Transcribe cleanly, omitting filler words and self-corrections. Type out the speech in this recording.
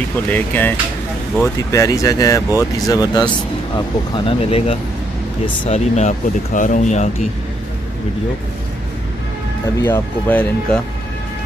को लेके आए। बहुत ही प्यारी जगह है, बहुत ही ज़बरदस्त आपको खाना मिलेगा। ये सारी मैं आपको दिखा रहा हूँ यहाँ की वीडियो। अभी आपको बाहर इनका।